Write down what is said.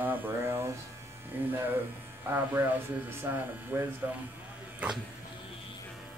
Eyebrows. You know, eyebrows is a sign of wisdom.